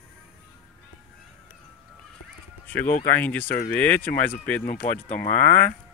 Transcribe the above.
Chegou o carrinho de sorvete, mas o Pedro não pode tomar.